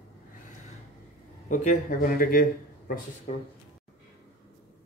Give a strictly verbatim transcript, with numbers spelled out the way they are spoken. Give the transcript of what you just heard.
ওকে, এখন এটাকে প্রসেস করো।